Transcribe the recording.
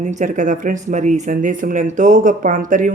అందించారు కదా ఫ్రెండ్స్. మరి ఈ సందేశంలో ఎంతో గొప్ప ఆంతర్యం.